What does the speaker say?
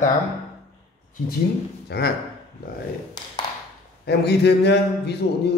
8 99 chẳng hạn. Đấy. Em ghi thêm nhá, ví dụ như.